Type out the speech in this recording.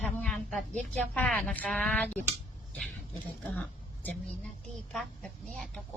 ทำงานตัดเย็บเสื้อผ้านะคะอยู่จ้ะเดี๋ยวก็จะมีหน้าที่พับแบบเนี้ยทุกคน